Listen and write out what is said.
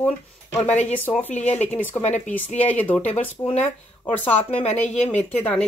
और मैंने ये सौंफ ली है, लेकिन इसको मैंने पीस लिया है, ये 2 टेबल स्पून है। और साथ में मैंने ये मेथे दाने।